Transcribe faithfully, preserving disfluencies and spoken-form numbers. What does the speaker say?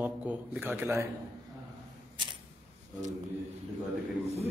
आपको दिखा के लाएं।